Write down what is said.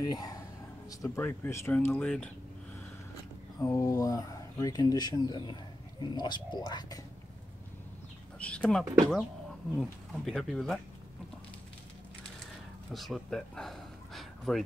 It's the brake booster and the lid all reconditioned and in nice black. But she's come up pretty well. I'll be happy with that. Just let that. I've already